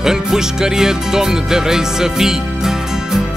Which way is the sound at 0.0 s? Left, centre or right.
Centre.